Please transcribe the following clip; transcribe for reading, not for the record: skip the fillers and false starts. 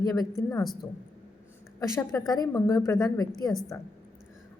या व्यक्तींना असतो. अशा प्रकारे मंगळप्रधान व्यक्ती असतात.